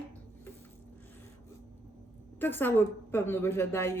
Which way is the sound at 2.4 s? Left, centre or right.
Centre.